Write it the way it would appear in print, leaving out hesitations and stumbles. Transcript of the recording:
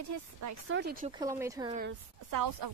It is like 32 kilometers south of